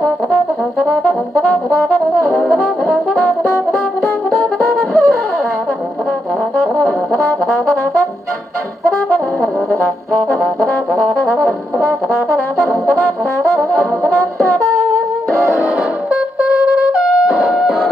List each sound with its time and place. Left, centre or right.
1.3 s brass instrument: centre
2.3 s brass instrument: centre
4.4 s brass instrument: right
6.6 s brass instrument: centre
13.4 s brass instrument: right
15.6 s music: right